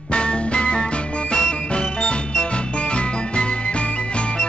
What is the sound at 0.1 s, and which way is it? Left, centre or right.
Music, left.